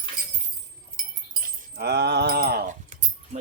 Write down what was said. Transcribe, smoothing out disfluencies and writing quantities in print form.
อ้าว